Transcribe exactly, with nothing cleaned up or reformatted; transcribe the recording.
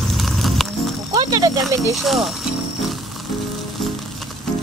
怒ったらダメでしょ。